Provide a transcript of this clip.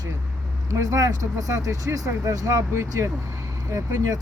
Мы знаем, что в 20-х числах должна быть принята.